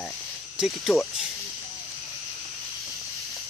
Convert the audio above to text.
Tiki torch.